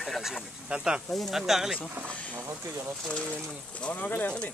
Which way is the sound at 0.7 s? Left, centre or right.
Centre.